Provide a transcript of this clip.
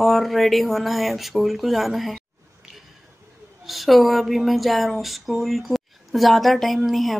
और रेडी होना है, अब स्कूल को जाना है। सो अभी मैं जा रहा हूँ स्कूल को, ज़्यादा टाइम नहीं है।